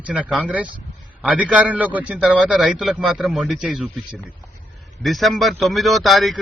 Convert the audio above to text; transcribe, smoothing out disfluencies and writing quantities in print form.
ఇచ్చిన కాంగ్రెస్ అధికారంలోకి వచ్చిన తర్వాత రైతులకు మాత్రం మొండి చేయి చూపించింది. డిసెంబర్ 9వ తారీఖు.